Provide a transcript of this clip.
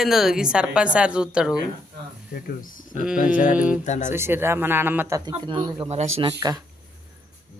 ఏందో ఈ సర్పంచ్ సార్ చూస్తాడు. చూసిర్రా, మా నాన్నమ్మ తాత ఇక్కడ నుండి మా రచనక్క.